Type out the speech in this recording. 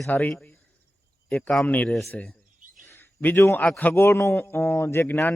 સારી એ કામની રહેશે. બીજું, આ ખગોળનું જે જ્ઞાન.